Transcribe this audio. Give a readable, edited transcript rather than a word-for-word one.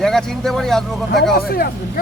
জায়গা চিনতে পারি, আসবো কোন দেখা হবে। অবশ্যই আসবেন।